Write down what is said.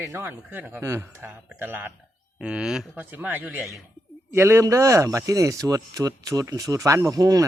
ได้นอนเมื่อคืนครับ เออ ถาไปตลาด เออ เขาสิมาอยู่เรื่อยอยู่ อย่าลืมเด้อบัดที่นี่สูตรฝานบักฮุ่ง